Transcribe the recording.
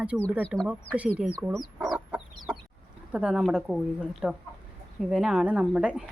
ആ ചൂട് തട്ടുമ്പോൾ ഒക്കെ ശരിയായിക്കോളും. അപ്പോൾ ഇതാ നമ്മുടെ കോഴികൾ കേട്ടോ. ഇവനാണ് നമ്മുടെ